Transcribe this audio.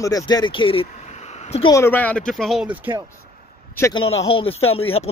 That's dedicated to going around to different homeless camps, checking on our homeless family, helping.